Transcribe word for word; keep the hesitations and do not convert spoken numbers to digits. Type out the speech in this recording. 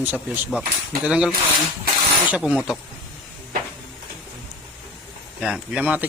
Sa fuse box. Yung tinanggal ko yan, hindi siya pumutok. Yan, Ilamatic.